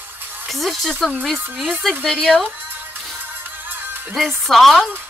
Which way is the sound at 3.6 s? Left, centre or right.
Right.